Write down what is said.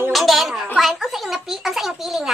And then, kuan, unsa iyong feeling nga?